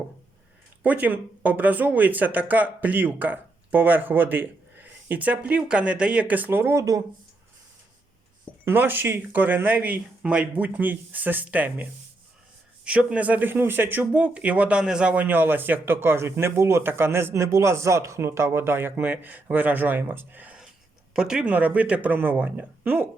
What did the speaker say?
Потім образовується така плівка поверх води. І ця плівка не дає кислороду нашій кореневій майбутній системі. Щоб не задихнувся чубук і вода не завонялась, як то кажуть, не була затхнута вода, як ми виражаємось, потрібно робити промивання. Ну,